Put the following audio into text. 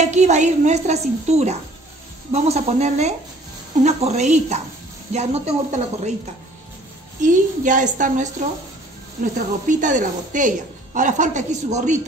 Aquí va a ir nuestra cintura. Vamos a ponerle una correíta. Ya no tengo ahorita la correíta. Y ya está nuestra ropita de la botella. Ahora falta aquí su gorrito.